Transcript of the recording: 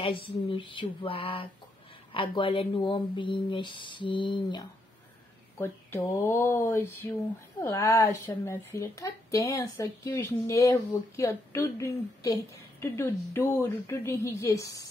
Assim no sovaco, agora no ombrinho assim, ó. Gostoso. Relaxa, minha filha, tá tensa aqui, os nervos aqui, ó, tudo duro, tudo enrijecido.